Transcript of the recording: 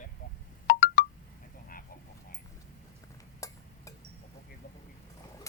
ไม่ต้องหาของใหม่ ผมก็กินแล้วก็กิน